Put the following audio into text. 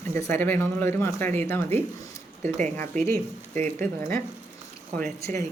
പഞ്ചസാര വേണമെന്നുള്ളവർ മാത്രം ആഡ് ചെയ്താൽ മതി. ഇത്തിരി തേങ്ങാപ്പീരയും ഇട്ട് ഇതിങ്ങനെ കുഴച്ച്.